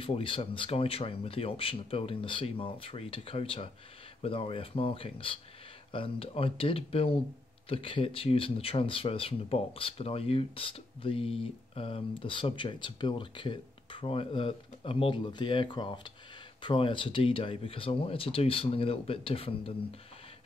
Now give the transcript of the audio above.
47 Skytrain with the option of building the C Mark III Dakota with RAF markings. And I did build the kit using the transfers from the box, but I used the subject to build a kit, a model of the aircraft prior to D-Day, because I wanted to do something a little bit different than